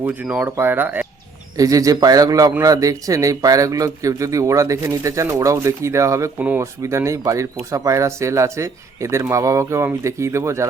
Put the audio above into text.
সবুজ নর পায়রা। এই যে যে পায়রাগুলো আপনারা দেখছেন, এই পায়রাগুলো কেউ যদি ওরা দেখে নিতে চান, ওরাও দেখিয়ে দেওয়া হবে, কোনো অসুবিধা নেই। বাড়ির পোষা পায়রা সেল আছে, এদের মা বাবাকেও আমি দেখিয়ে দেবো। যারা।